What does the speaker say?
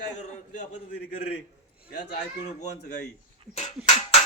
काय करू, तुझ्या पद्धतीने कर रे, यांचं ऐकू नको कोणचं काही.